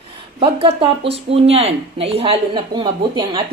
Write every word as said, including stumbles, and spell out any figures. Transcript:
Pagkatapos po niyan, naihalo na pong mabuti ang ating